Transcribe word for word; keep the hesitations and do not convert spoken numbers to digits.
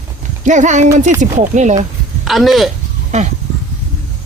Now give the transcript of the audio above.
แนวทางวันที่สิบหกนี่เหรอ อันนี้ อ่ะ